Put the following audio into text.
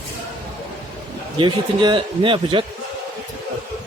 Gevşetince ne yapacak?